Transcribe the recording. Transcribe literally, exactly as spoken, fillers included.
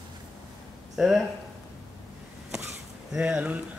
בסדר? זה עלול.